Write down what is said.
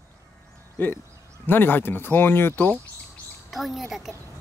え、何が入ってんの？豆乳と？豆乳だけ。